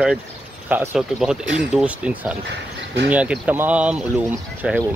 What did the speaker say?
ख़ास तौर पे बहुत इल्म दोस्त इंसान था। दुनिया के तमाम उलूम, चाहे वो।